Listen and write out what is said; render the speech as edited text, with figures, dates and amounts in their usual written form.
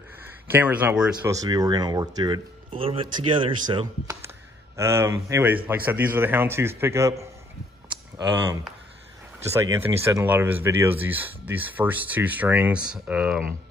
Camera's not where it's supposed to be. We're gonna work through it a little bit together. So, anyways, like I said, these are the Houndtooth pickup. Just like Anthony said in a lot of his videos, these first two strings,